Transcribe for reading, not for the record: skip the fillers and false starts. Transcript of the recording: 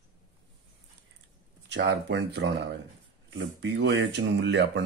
4.3 આવે. એટલે પીઓએચનું મૂલ્ય આપણને.